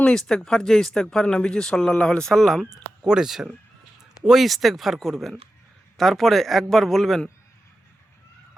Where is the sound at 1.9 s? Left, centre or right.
Left.